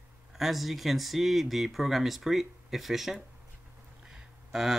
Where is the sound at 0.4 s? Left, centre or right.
Centre.